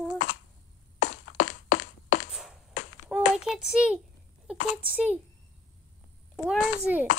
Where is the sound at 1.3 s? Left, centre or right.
Left.